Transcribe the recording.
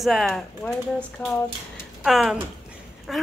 What are those called? I